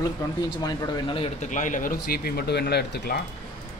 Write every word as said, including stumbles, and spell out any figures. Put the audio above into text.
உங்களுக்கு twenty inch மானிட்டரோட வேணாலும் எடுத்துக்கலாம், இல்லை வெறும் சிபி மட்டும் வேணாலும் எடுத்துக்கலாம்.